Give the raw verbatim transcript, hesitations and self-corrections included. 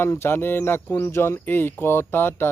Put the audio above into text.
জানে না কোনজন এই কথাটা।